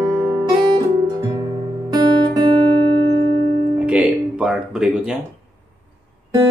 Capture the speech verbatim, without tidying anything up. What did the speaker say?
Oke, part berikutnya.